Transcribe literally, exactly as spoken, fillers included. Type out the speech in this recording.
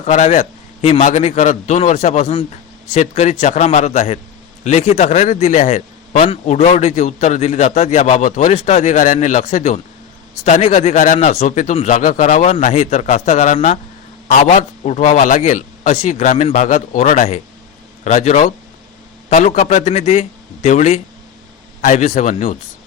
कराव्यात ही मागणी करत दोन वर्षापासून शेतकरी चकरा मारत आहेत. लेखी तक्रारी दिल्या आहेत, पण उडवाउडवीची उत्तरं दिली जातात. याबाबत वरिष्ठ अधिकाऱ्यांनी लक्ष देऊन स्थानिक अधिकाऱ्यांना झोपेतून जागं करावं, नाही तर कास्तकारांना आवाज उठवावा लागेल, अशी ग्रामीण भागात ओरड आहे. राजू राऊत, तालुका प्रतिनिधी, Deoli, I B seven news.